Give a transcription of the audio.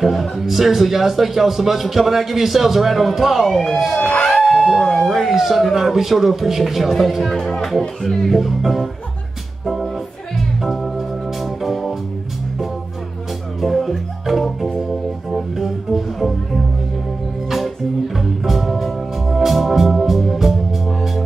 Seriously, guys, thank y'all so much for coming out. Give yourselves a round of applause for a rainy Sunday night. We sure do appreciate y'all. Thank you.